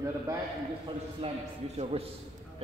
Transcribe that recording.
You at the back, you just try to slam it. Use your wrist.